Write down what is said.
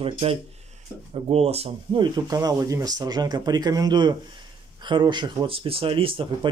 45 голосом. Ну, YouTube канал Владимир Стороженко. Порекомендую хороших вот специалистов и.